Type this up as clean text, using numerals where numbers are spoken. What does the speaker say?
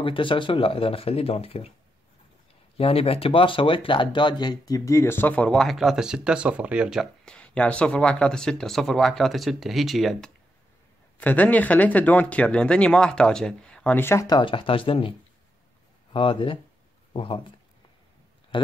التسلسل؟ لا، إذا نخليه don't care. يعني باعتبار سويت له عداد يبدي لي 0 1 3 6 0، يرجع يعني 0 1 3 6 0 1 3 6، هيجي يعد. فذني خليته don't care لأن ذني ما احتاجه. أنا شو احتاج؟ احتاج ذني، هذا وهذا.